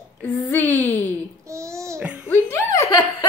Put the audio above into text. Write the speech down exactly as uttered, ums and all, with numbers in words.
Z. We did it!